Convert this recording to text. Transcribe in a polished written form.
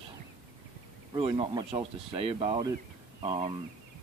Really not much else to say about it.